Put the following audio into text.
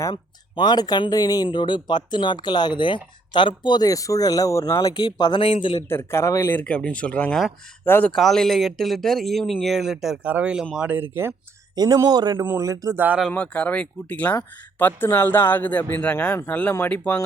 மாடு கன்று இனி இன்றோடு 10 நாட்கள் ஆகுது. தற்போதைய சூழலில் ஒரு நாளைக்கு 15 லிட்டர் கறவையில் இருக்குது அப்படின்னு சொல்கிறாங்க. அதாவது காலையில் 8 litre, evening 7 litre கறவையில் மாடு இருக்குது. இன்னமும் ஒரு 2-3 லிட்டரு தாராளமாக கறவை கூட்டிக்கலாம். 10 நாள் தான் ஆகுது அப்படின்றாங்க. நல்ல மடிப்பாங்க.